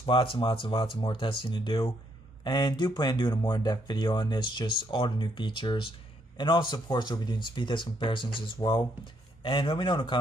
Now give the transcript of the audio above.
Lots and lots and lots of more testing to do. And do plan on doing a more in-depth video on this, just all the new features. And also, of course, we'll be doing speed test comparisons as well. And let me know in the